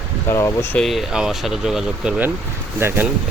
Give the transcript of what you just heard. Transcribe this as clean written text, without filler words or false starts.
তারা অবশ্যই আমার সাথে যোগাযোগ করবেন। দেখেন।